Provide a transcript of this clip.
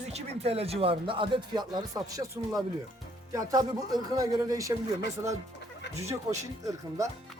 2000 TL civarında adet fiyatları satışa sunulabiliyor. Ya tabii bu ırkına göre değişebiliyor. Mesela cüce koşin ırkında.